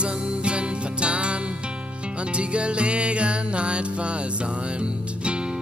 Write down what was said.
Sind vertan und die Gelegenheit versäumt.